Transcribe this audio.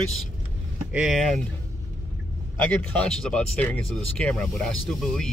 And I get conscious about staring into this camera, but I still believe.